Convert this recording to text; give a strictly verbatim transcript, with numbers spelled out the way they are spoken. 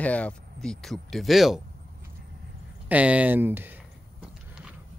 Have the Coupe de Ville. And